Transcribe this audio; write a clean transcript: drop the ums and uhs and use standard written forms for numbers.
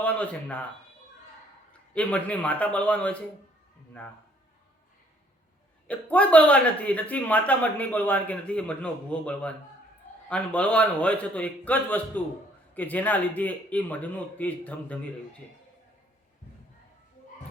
બળવાન હોય છે? ના. એ મઢની માતા બળવાન હોય છે? ના. એ કોઈ બળવાન નથી. નથી માતા મઢની બળવાન કે નથી એ મઢનો ભૂવો બળવાન. અને બળવાન હોય છે તો એક જ વસ્તુ કે જેના લીધે એ મઢનું તેજ ધમધમી રહ્યું છે.